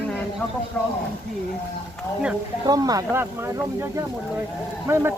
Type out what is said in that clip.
งานเขาก็พร้อมทันที เนี่ยร่มหมากรากไม้ร่มเยอะแยะหมดเลย ไม่